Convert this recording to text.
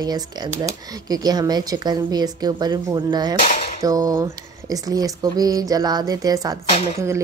इसके अंदर, क्योंकि हमें चिकन भी इसके ऊपर भूनना है, तो इसलिए इसको भी जला देते हैं साथ ही साथ में।